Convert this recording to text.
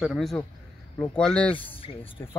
Permiso, lo cual es.